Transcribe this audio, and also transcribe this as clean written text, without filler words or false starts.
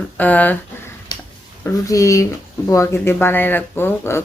রুটি বুয়াকে দিয়ে বানায় রাখবো।